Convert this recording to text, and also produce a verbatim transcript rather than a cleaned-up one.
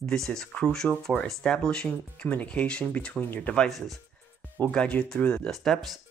This is crucial for establishing communication between your devices. We'll guide you through the steps.